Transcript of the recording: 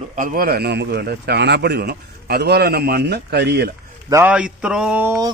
അതുപോലെ തന്നെ നമുക്ക് വേണ്ട ചാണാപ്പൊടി വേണം. അതുപോലെ തന്നെ മണ്ണ്, കരിയില. ദാ ഇത്രോ.